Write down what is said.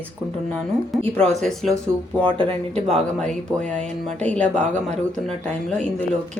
వేసుకుంటున్నాను. ఈ ప్రాసెస్లో సూప్ వాటర్ అనేవి బాగా మరిగిపోయాయి అనమాట. ఇలా బాగా మరుగుతున్న టైంలో ఇందులోకి